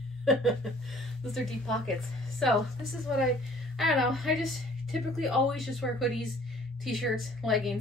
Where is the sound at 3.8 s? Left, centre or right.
Centre.